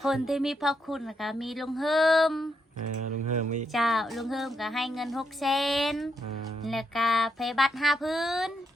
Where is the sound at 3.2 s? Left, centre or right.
Right.